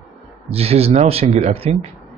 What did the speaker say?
This is now single acting.